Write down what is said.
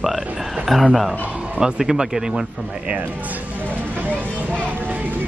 But I don't know. I was thinking about getting one for my aunt.